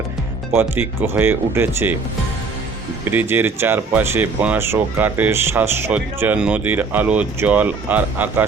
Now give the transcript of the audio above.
প্রতীক হয়ে উঠেছে। ব্রিজের চারপাশে বাঁশ ও কাঠের সাজসজ্জা নদীর আলো, জল আর আকাশ।